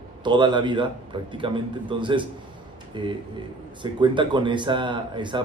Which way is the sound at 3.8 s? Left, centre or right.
Centre.